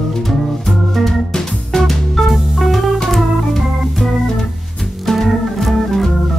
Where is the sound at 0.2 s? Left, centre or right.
Centre.